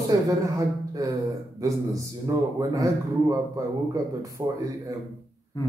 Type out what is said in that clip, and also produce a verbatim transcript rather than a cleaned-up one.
A very hard uh, business. You know, when I grew up, I woke up at four A M.